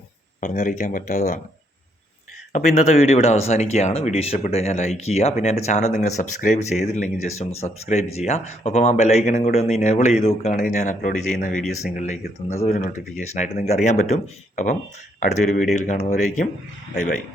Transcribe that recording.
പറഞ്ഞറിയിക്കാൻ പറ്റാത്തതാണ്. അപ്പോൾ ഇന്നത്തെ വീഡിയോ ഇവിടെ അവസാനിക്കുകയാണ്. വീഡിയോ ഇഷ്ടപ്പെട്ട് കഴിഞ്ഞാൽ ലൈക്ക് ചെയ്യുക. പിന്നെ എന്റെ ചാനൽ നിങ്ങൾ സബ്സ്ക്രൈബ് ചെയ്തിട്ടില്ലെങ്കിൽ ജസ്റ്റ് ഒന്ന് സബ്സ്ക്രൈബ് ചെയ്യുക. ഒപ്പം ആ ബെല്ലൈക്കണും കൂടെ ഒന്ന് ഇനേബിൾ ചെയ്ത് നോക്കുകയാണെങ്കിൽ ഞാൻ അപ്ലോഡ് ചെയ്യുന്ന വീഡിയോസ് നിങ്ങളിലേക്ക് എത്തുന്നത് ഒരു നോട്ടിഫിക്കേഷനായിട്ട് നിങ്ങൾക്ക് അറിയാൻ പറ്റും. അപ്പം അടുത്തൊരു വീഡിയോയിൽ കാണുന്നവരേക്കും ബൈ ബൈ.